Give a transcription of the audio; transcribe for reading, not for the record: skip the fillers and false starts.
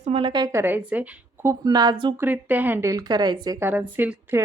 तुम्हाला काय करायचं आहे, खूप नाजूकरित्या हँडल करायचे, कारण सिल्क थ्रेड.